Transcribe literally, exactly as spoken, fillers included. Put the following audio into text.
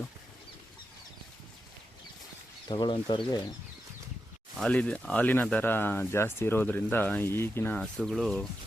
ತಗೊಳ್ಳೋಂಥವ್ರಿಗೆ ಹಾಲಿದ ಹಾಲಿನ ದರ ಜಾಸ್ತಿ ಇರೋದ್ರಿಂದ ಈಗಿನ ಹಸುಗಳು.